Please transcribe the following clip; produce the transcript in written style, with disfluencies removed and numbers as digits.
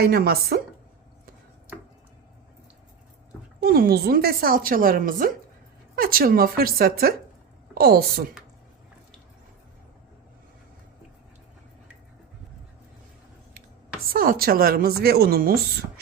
Kaynamasın. Unumuzun ve salçalarımızın açılma fırsatı olsun. Salçalarımız ve unumuz.